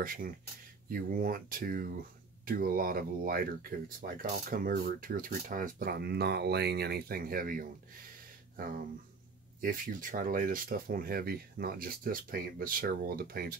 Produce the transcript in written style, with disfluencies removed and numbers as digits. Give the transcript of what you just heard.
Brushing, you want to do a lot of lighter coats. Like I'll come over it 2 or 3 times, but I'm not laying anything heavy on. If you try to lay this stuff on heavy, not just this paint, but several of the paints,